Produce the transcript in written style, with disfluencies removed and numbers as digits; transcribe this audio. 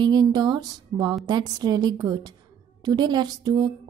Indoors? Wow, that's really good. Today let's do a